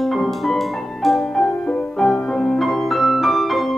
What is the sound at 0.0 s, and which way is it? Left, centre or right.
Music, centre.